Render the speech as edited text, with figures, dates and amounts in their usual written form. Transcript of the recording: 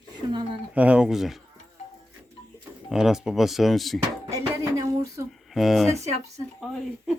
Şunu alalım. He he, o güzel. Aras baba sevinsin. Elleriyle vursun. He. Ses yapsın. Ay.